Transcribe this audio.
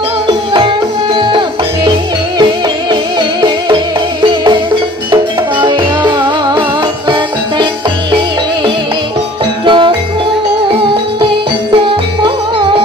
Kaya ngenteni.